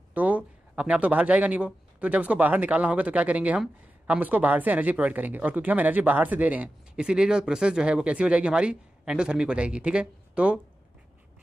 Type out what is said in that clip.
तो अपने आप तो बाहर जाएगा नहीं वो। तो जब उसको बाहर निकालना होगा तो क्या करेंगे हम उसको बाहर से एनर्जी प्रोवाइड करेंगे। और क्योंकि हम एनर्जी बाहर से दे रहे हैं इसीलिए जो प्रोसेस जो है वो कैसी हो जाएगी हमारी, एंडोथर्मिक हो जाएगी, ठीक है। तो।